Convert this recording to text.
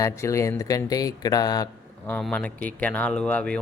యాక్చువల్గా ఎందుకంటే ఇక్కడ మనకి కెనాలు అవి.